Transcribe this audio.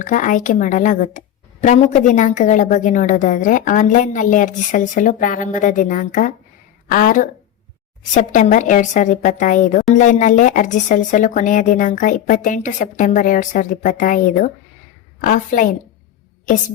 ಆಯ್ಕೆ ಮಾಡಲಾಗುತ್ತೆ. ಪ್ರಮುಖ ದಿನಾಂಕಗಳ ಬಗ್ಗೆ ನೋಡೋದಾದ್ರೆ, ಆನ್ಲೈನ್ನಲ್ಲಿ ಅರ್ಜಿ ಸಲ್ಲಿಸಲು ಪ್ರಾರಂಭದ ದಿನಾಂಕ 6 ಸೆಪ್ಟೆಂಬರ್ 2025. ಆನ್ಲೈನ್ನಲ್ಲೇ ಅರ್ಜಿ ಸಲ್ಲಿಸಲು ಕೊನೆಯ ದಿನಾಂಕ 28 September 2025. Offline S.